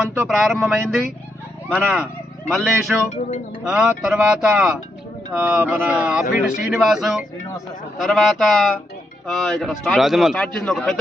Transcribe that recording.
తో ప్రారంభమైంది. మన మల్లేషు, తర్వాత మన అబ్బిడి శ్రీనివాసు, తర్వాత ఇక్కడ స్టార్ట్ చేసింది ఒక పెద్ద.